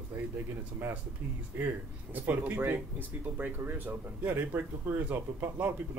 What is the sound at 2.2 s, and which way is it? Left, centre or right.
Speech, right.